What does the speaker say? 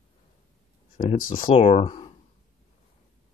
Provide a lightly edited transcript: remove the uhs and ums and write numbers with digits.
If it hits the floor,